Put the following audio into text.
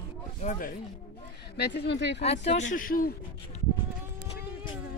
Ouais, bah oui. Mathis, mon téléphone. Attends, chouchou.